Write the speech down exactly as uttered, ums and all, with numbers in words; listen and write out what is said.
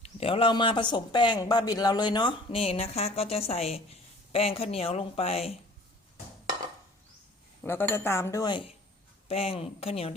เดี๋ยวเรามาผสมแป้งบ้าบิ่นเราเลยเนาะนี่นะคะ ก็จะใส่แป้งข้าวเหนียวลงไป แล้วก็จะตามด้วยแป้งข้าวเหนียว